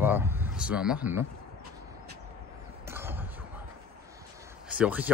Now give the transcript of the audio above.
Aber was soll man machen, ne? Oh, Junge. Ist ja auch richtig.